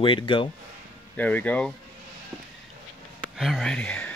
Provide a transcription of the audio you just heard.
Way to go. There we go. Alrighty.